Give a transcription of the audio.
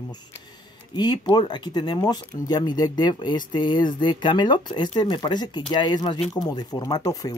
Y por aquí tenemos ya mi deck dev. Este es de Camelot. Este me parece que ya es más bien como de formato feudal.